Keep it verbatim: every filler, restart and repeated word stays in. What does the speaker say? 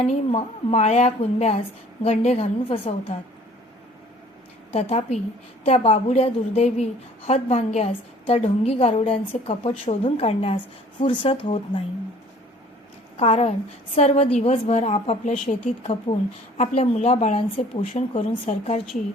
आणि माळ्या कुणब्यास गंडे घालून फसवतात. तथापि त्या बाबुड्या दुर्दैवी हतभाग्यांस त्या ढोंगी गारुड्यांचे कपट शोधून काढण्यास फुरसत होत नाही. कारण सर्व दिवसभर आपापल्या शेतीत खपून आपल्या मुलाबाळांचे पोषण करून सरकारची.